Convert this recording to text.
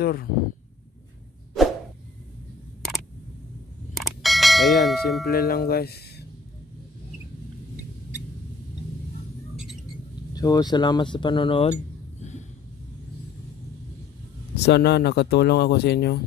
Ayan, simple lang guys. So, salamat sa panonood. Sana nakatulong ako sa inyo.